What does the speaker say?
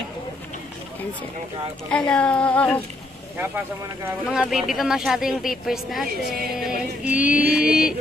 Hello! Mga baby pa masyado yung papers natin.